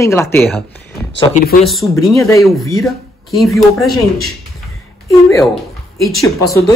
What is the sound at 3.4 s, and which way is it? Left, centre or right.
Speech, centre.